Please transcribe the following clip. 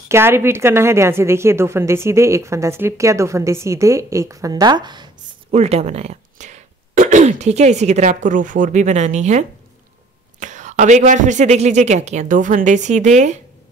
क्या रिपीट करना है ध्यान से देखिए, दो फंदे सीधे, एक फंदा स्लिप किया, दो फंदे सीधे, एक फंदा उल्टा बनाया। ठीक है, इसी की तरह आपको रो 4 भी बनानी है। अब एक बार फिर से देख लीजिए क्या किया, दो फंदे सीधे,